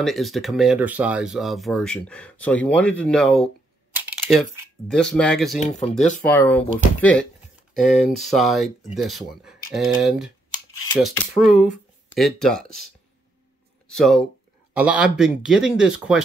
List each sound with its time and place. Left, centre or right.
0.0 s speech: centre
5.6 s speech: left
6.2 s speech: centre
13.8 s speech: centre